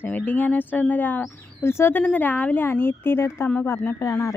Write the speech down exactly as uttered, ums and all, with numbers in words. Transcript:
Wedding anniversary അന്ന് രാ ഉത്സവത്തിനന്ന് രാവിലെ അനിയത്തിയുടെ അടുത്ത് അമ്മ പറഞ്ഞപ്പോഴാണ്.